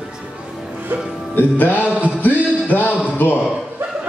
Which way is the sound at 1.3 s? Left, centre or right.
Left.